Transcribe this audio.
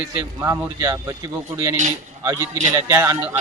ते महामोर्चा बच्चूभाऊ कडू यांनी आयोजित केलेला आहे. त्या.